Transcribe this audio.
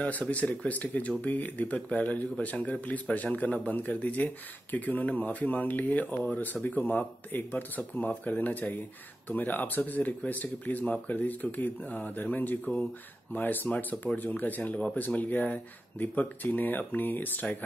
सभी से रिक्वेस्ट है कि जो भी दीपक प्यारेलाल जी को परेशान करे, प्लीज़ परेशान करना बंद कर दीजिए, क्योंकि उन्होंने माफ़ी मांग ली है और सभी को माफ़, एक बार तो सबको माफ़ कर देना चाहिए। तो मेरा आप सभी से रिक्वेस्ट है कि प्लीज़ माफ़ कर दीजिए, क्योंकि धर्मेंद्र जी को my smart support जो उनका चैनल वापस मिल गया है। दीपक जी ने अपनी स्ट्राइक।